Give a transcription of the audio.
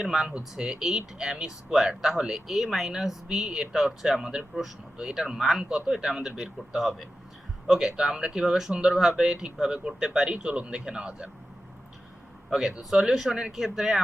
এর মান হচ্ছে 8m square, তাহলে এ মাইনাস বি এটা হচ্ছে আমাদের প্রশ্ন। তো এটার মান কত, এটা আমাদের বের করতে হবে। ওকে, তো আমরা কিভাবে সুন্দরভাবে ঠিকভাবে করতে পারি চলুন দেখে নেওয়া যাক। ওকে, তো সলিউশনের ক্ষেত্রে।